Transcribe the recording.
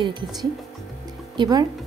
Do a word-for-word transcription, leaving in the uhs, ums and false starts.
রেখেছি। এবার।